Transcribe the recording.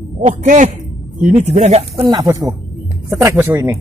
Oke, ini dibilang nggak kena bosku. Strike bosku ini.